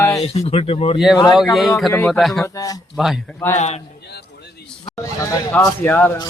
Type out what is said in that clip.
Good morning. ये vlog यही खत्म होता है। बाय। बाय। खास यार।